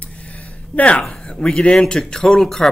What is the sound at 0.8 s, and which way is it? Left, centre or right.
Speech, left.